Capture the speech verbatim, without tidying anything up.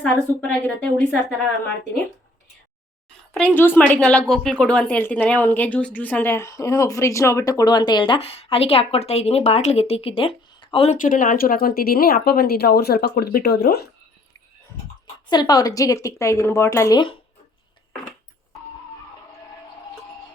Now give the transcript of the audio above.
ಸಾರು ಸೂಪರಾಗಿರುತ್ತೆ. ಹುಳಿ ಸಾರು ಥರ ನಾನು ಮಾಡ್ತೀನಿ. ಫ್ರೆಂಡ್, ಜ್ಯೂಸ್ ಮಾಡಿದ್ನಲ್ಲ, ಗೋಕುಲ್ ಕೊಡು ಅಂತ ಹೇಳ್ತಿದ್ದಾನೆ. ಅವನಿಗೆ ಜ್ಯೂಸ್ ಜ್ಯೂಸ್ ಅಂದರೆ ಫ್ರಿಜ್ ನೋಡ್ಬಿಟ್ಟು ಕೊಡು ಅಂತ ಹೇಳ್ದ. ಅದಕ್ಕೆ ಹಾಕ್ಕೊಡ್ತಾ ಇದ್ದೀನಿ. ಬಾಟ್ಲಿಗೆ ಎತ್ತಿಕ್ಕಿದ್ದೆ. ಅವನು ಚೂರು ನಾನು ಚೂರು ಹಾಕೊತಿದ್ದೀನಿ. ಅಪ್ಪ ಬಂದಿದ್ರು, ಅವ್ರು ಸ್ವಲ್ಪ ಕುಡಿದ್ಬಿಟ್ಟು ಹೋದರು. ಸ್ವಲ್ಪ ಅವ್ರ ಅಜ್ಜಿಗೆ ಎತ್ತಿಕ್ತಾ ಇದ್ದೀನಿ ಬಾಟ್ಲಲ್ಲಿ.